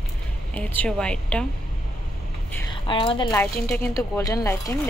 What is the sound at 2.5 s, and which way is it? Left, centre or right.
A woman's voice, centre.